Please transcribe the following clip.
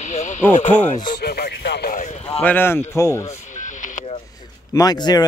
Oh, pause. Well done, pause. Mike 0.